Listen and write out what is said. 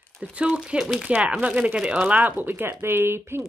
The toolkit we get, I'm not going to get it all out, but we get the pink